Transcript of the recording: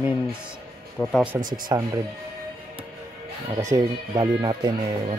Means 2,600. Kasi value natin eh.